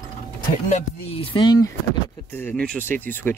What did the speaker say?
Tighten up the thing. I'm gonna put the neutral safety switch.